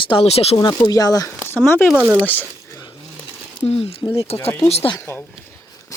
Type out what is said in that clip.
Сталося, що вона пов'яла. Сама вивалилась. Велика капуста.